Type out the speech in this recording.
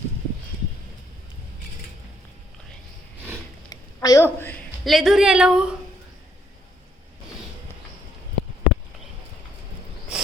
अयो, लय दूर यायला हो.